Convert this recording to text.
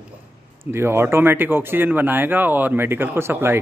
ये automatic oxygen बनाएगा और मेडिकल को सप्लाई।